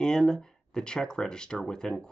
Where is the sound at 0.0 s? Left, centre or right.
Centre.